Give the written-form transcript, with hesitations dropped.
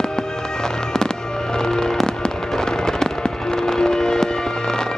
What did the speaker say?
(no speech)